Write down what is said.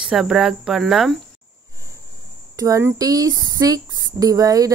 Subtract பண்ணால் 26 divided.